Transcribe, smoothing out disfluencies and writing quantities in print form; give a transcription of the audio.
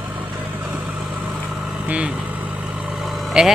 एहे।